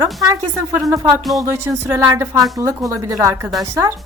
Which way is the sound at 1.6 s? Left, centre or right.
Right.